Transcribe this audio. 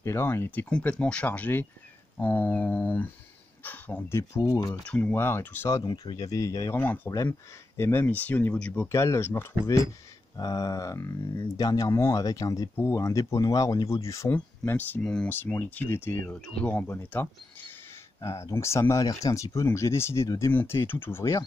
Là, il était complètement chargé en dépôt tout noir et tout ça, donc il y avait vraiment un problème. Et même ici au niveau du bocal, je me retrouvais dernièrement avec un dépôt noir au niveau du fond, même si mon liquide était toujours en bon état. Donc ça m'a alerté un petit peu, donc j'ai décidé de démonter et tout ouvrir.